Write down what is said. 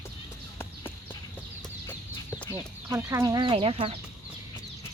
เนี่ยค่อนข้างง่ายนะคะ